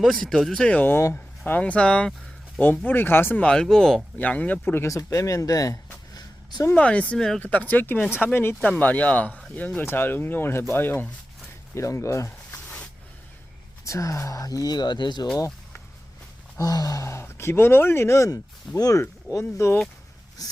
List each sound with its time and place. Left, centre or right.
0.0 s speech: centre
2.6 s speech: left
3.4 s speech: centre
4.2 s speech: centre
5.0 s speech: left
6.7 s speech: centre
7.4 s speech: left
13.8 s speech: left
16.6 s speech: left